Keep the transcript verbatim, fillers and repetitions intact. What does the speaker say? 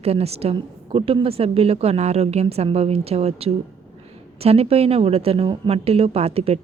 నష్టం, కుటుంబ సభ్యులకు అనారోగ్యం సంభవించవచ్చు. చనిపోయిన ఉడతను మట్టిలో పాతిపెట్టాలి.